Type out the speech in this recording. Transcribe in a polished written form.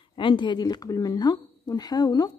عند هذه اللي قبل منها، ونحاولوا.